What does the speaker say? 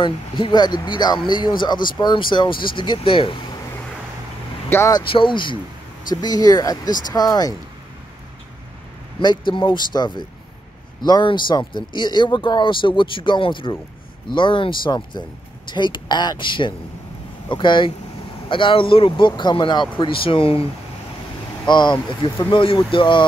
You had to beat out millions of other sperm cells just to get there. God chose you to be here at this time. Make the most of it. Learn something, irregardless of what you're going through. Learn something. Take action. Okay? I got a little book coming out pretty soon. If you're familiar with the